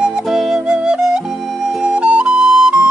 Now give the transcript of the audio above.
(no speech)